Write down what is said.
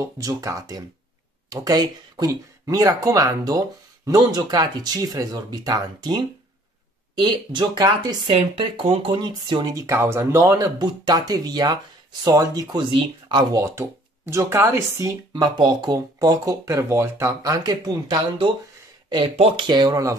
Giocate. Ok? Quindi mi raccomando, non giocate cifre esorbitanti e giocate sempre con cognizione di causa, non buttate via soldi così a vuoto. Giocare sì, ma poco, poco per volta, anche puntando pochi euro alla